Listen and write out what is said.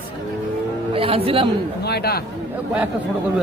ভাই আনছিলাম 9টা, কয়েকটা ছোট করবে।